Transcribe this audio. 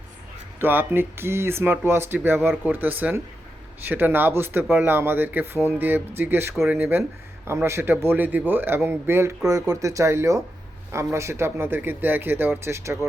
তো আপনি কি স্মার্ট ওয়াচটি ব্যবহার করতেছেন সেটা না বুঝতে পারলে আমাদেরকে ফোন দিয়ে জিজ্ঞেস করে নেবেন, আমরা সেটা বলে দিব। এবং বেল্ট ক্রয় করতে চাইলেও আমরা সেটা আপনাদেরকে দেখিয়ে দেওয়ার চেষ্টা করব।